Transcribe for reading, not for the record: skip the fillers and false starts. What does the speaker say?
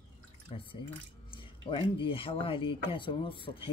بس أيوه. وعندي حوالي كاسة ونص طحين.